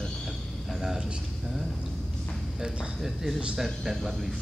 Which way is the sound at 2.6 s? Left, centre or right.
Centre.